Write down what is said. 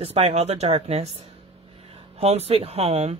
Despite all the darkness. Home Sweet Home.